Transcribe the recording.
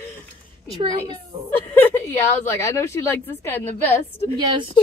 True. Nice. Yeah, I was like, I know she likes this kind the best. Yes.